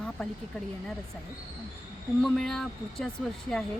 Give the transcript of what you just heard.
महापालिकेकडे येणारच आहे. कुंभमेळा पुढच्याच वर्षी आहे.